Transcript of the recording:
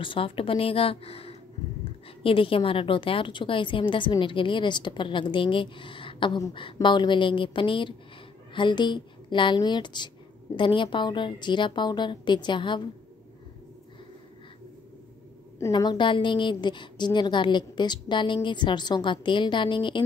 Soft बनेगा। ये देखिए हमारा डो तैयार हो चुका है। इसे हम 10 मिनट के लिए रेस्ट पर रख देंगे। अब हम बाउल में लेंगे पनीर, हल्दी, लाल मिर्च, धनिया पाउडर, जीरा powder, pizza hub, नमक डाल देंगे, ginger garlic paste डालेंगे, सरसों का तेल डालेंगे। इन